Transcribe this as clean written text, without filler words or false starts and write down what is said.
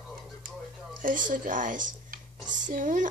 Okay, so guys, soon.